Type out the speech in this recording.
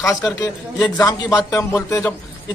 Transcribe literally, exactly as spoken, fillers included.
खास करके ये एग्जाम की बात पे हम बोलते हैं, जब।